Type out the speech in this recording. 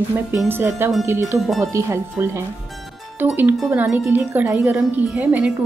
में पेन्स रहता है उनके लिए तो बहुत ही हेल्पफुल हैं। तो इनको बनाने के लिए कढ़ाई गरम की है मैंने। 2